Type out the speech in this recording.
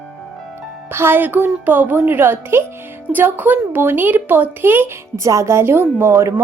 ফাল্গুন পবন রথে যখন বনের পথে জাগালো মর্ম।